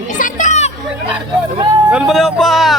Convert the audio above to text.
Ganpati Bappa.